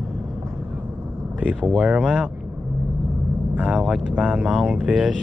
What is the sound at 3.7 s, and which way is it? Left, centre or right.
Speech, centre.